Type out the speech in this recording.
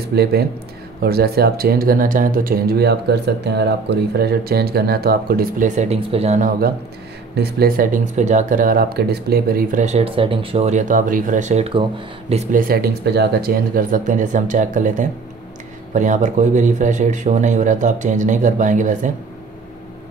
Display पे। और जैसे आप चेंज करना चाहें तो चेंज भी आप कर सकते हैं। अगर आपको refresh rate change करना है तो आपको डिस्प्ले सेटिंग्स पे जाना होगा। डिस्प्ले सेटिंग्स पे जाकर अगर आपके डिस्प्ले पे refresh rate setting show हो रही है तो आप रिफ्रेश रेट को डिस्प्ले सेटिंग्स पे जाकर चेंज कर सकते हैं। जैसे हम चेक कर लेते हैं, पर यहाँ पर कोई भी refresh rate show नहीं हो रहा है तो आप चेंज नहीं कर पाएंगे वैसे।